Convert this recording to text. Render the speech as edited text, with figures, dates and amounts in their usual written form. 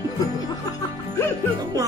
等会儿。